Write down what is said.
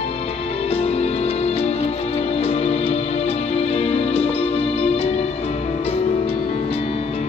(no speech)